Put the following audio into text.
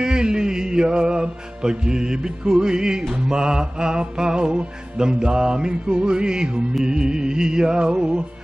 Lumiliyab, pag-ibig ko'y umaapaw, damdamin ko'y humihiyaw.